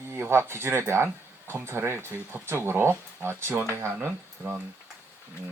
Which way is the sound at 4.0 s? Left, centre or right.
Right.